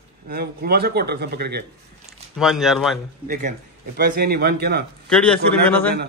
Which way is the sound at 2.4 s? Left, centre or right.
Centre.